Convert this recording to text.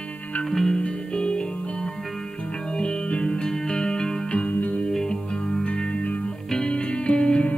(no speech)